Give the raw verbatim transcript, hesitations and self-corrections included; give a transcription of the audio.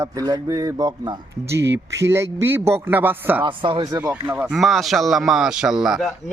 ফিলাকবি বকনা। জি, ফিলাকবি বকনা বাচ্চা। বাচ্চা হয়েছে বকনা বাচ্চা। মাশাল্লাহ মাশাল্লাহ। এটা।